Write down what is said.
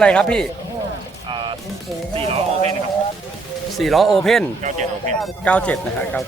อะไรครับพี่ สี่ล้อ open ครับ สี่ล้อ open 97 open 97 นะฮะ